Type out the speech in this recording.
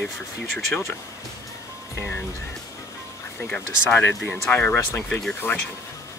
For future children. And I think I've decided the entire wrestling figure collection.